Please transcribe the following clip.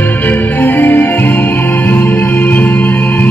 (no speech)